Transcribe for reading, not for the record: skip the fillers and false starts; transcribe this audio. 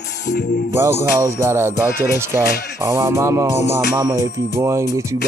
Broke hoes gotta go to the store. On my mama, if you going, bitch, you.